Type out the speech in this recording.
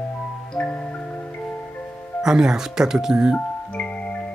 雨が降った時に。